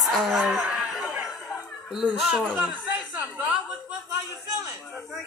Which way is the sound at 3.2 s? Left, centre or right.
Centre.